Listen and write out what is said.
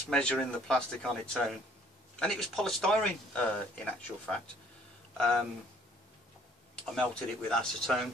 Measuring the plastic on its own, and it was polystyrene in actual fact. I melted it with acetone.